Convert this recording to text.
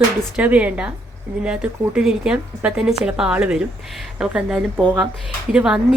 Disturb ചെയ്യണ്ട. ഇതിന്റെ അകത്ത് കൂട്ടിലിരിക്കാൻ ഇപ്പം തന്നെ ചിലപ്പോൾ ആൾ വരും. നമുക്ക് എന്തായാലും പോകാം. ഇത് വന്ന്.